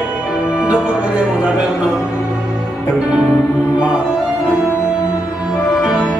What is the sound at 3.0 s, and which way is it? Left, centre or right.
Music, centre.